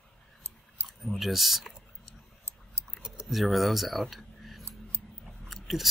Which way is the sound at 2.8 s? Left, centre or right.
Right.